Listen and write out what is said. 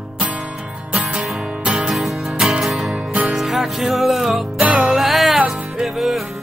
How can love that'll last forever?